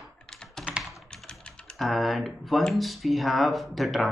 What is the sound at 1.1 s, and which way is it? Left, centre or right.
Typing, centre.